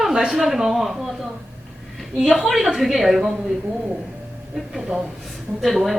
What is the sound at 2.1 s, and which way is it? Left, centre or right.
A woman's voice, centre.